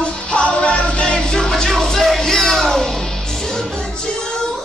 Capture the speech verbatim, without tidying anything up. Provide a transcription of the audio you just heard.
Holler at his name, Super Jew will save you. Super Jew.